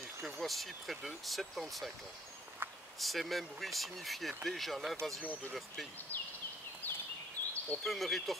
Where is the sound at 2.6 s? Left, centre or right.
Right.